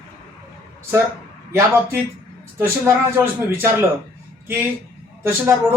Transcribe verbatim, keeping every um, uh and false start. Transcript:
Sir, या बाबतीत तहसीलदारांना ज्यावेळेस मी विचारलं की तहसीलदार.